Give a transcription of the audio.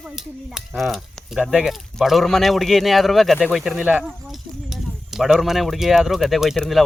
ಹೋಯ್ತಿರ್ಲಿಲ್ಲ. ಹಾಂ, ಗದ್ದೆಗೆ ಬಡವ್ರ ಮನೆ ಹುಡುಗಿನೇ ಆದ್ರೂ ಗದ್ದೆಗೆ ಹೋಯ್ತಿರ್ಲಿಲ್ಲ. ಹೋಯ್ತಿರ್ಲಿಲ್ಲ ನಾವು. ಬಡವ್ರ ಮನೆ ಹುಡುಗಿ ಆದ್ರೂ ಗದ್ದೆಗೆ ಹೋಯ್ತಿರ್ಲಿಲ್ಲ.